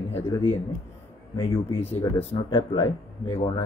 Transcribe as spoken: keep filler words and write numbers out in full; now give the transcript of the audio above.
හැදිලා තියෙන්නේ. මේ U P C එක does not apply. මේක ඕන.